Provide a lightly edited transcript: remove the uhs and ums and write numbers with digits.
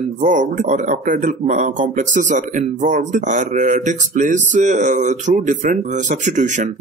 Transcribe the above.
Involved or octahedral complexes are involved are takes place through different substitution.